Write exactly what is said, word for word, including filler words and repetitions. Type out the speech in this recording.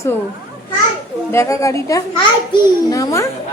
তো দেখা গাড়িটা নামা।